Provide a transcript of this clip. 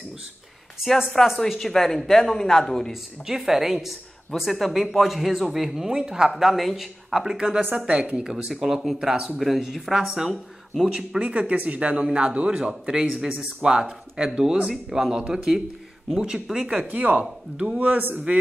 Se as frações tiverem denominadores diferentes, você também pode resolver muito rapidamente aplicando essa técnica. Você coloca um traço grande de fração, multiplica aqui esses denominadores, ó, 3 vezes 4 é 12, eu anoto aqui. Multiplica aqui, ó, 2